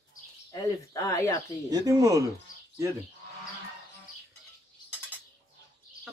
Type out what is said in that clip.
Elif daha yatıyor. Yedin mi oğlum? Yedin.